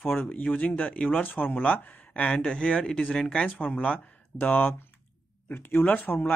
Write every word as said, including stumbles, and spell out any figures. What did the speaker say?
For using the Euler's formula, and here it is Rankine's formula. The Euler's formula.